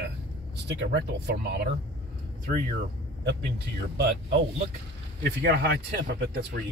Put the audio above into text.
Stick a rectal thermometer through your, up into your butt. Oh, look, if you got a high temp, I bet that's where you